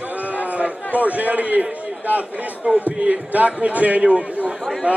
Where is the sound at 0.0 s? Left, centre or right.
Right.